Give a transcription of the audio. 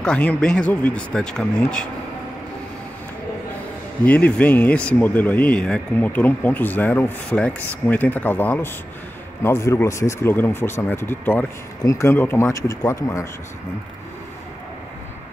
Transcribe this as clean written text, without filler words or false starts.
Carrinho bem resolvido esteticamente. E ele vem, esse modelo aí, com motor 1.0 flex com 80 cavalos, 9,6 kgfm de torque, com câmbio automático de 4 marchas, né?